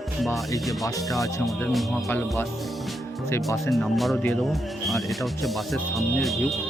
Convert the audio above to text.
বা এই যে বাসটা আছে আমাদের মহাকাল বাস, সেই বাসের নাম্বারও দিয়ে দেবো। আর এটা হচ্ছে বাসের সামনের ভিউ।